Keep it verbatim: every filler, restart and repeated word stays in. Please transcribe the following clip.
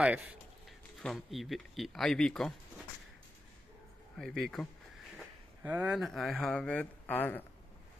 From Iveco, Iveco, and I have it on.